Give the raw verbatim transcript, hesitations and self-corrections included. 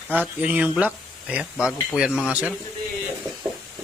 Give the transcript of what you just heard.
At yun yung black. Ayan, bago po yan mga sir.